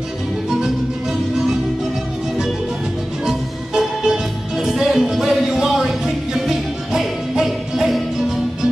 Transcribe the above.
And stand where you are and kick your feet. Hey, hey, hey.